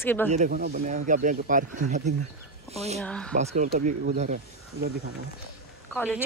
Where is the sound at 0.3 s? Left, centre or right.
Right.